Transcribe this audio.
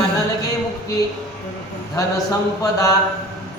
नलगे मुक्ती धन संपदा.